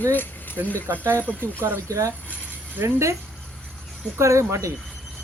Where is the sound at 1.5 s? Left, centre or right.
Right.